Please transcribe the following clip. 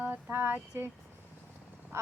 रथाचे.